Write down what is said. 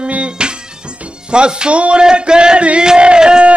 सासू ने कह दिए।